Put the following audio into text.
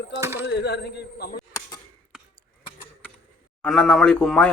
അണ്ണൻ നമ്മൾ ഈ കുമ്മായം.